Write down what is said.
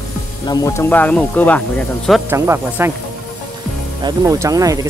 Là một trong ba cái màu cơ bản của nhà sản xuất, trắng, bạc và xanh. Đấy, cái màu trắng này thì cái